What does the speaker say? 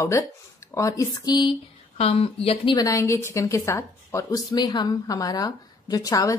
Powder, और इसकी हम यखनी बनाएंगे चिकन के साथ और उसमें हम हमारा जो चावल।